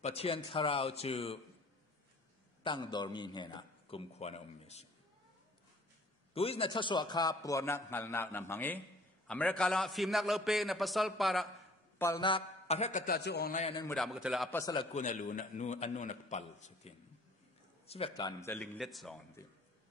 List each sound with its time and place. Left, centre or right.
0.0 s a man's voice: centre
2.6 s a man's voice: centre
6.3 s a man's voice: centre
12.0 s a man's voice: centre
13.8 s a man's voice: centre
14.6 s a man's voice: centre